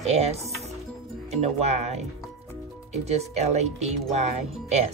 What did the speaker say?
S and the Y. It's just Ladys.